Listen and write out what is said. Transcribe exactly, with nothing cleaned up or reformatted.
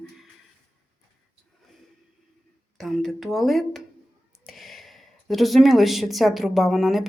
Там, де туалет. Зрозуміло, що ця труба, вона не